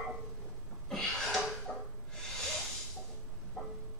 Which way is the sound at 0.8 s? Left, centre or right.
Centre.